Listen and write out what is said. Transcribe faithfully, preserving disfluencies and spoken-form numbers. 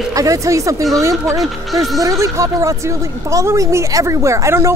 I gotta tell you something really important. There's literally paparazzi following me everywhere. I don't know.